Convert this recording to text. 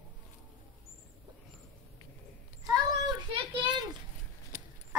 Hello, chickens.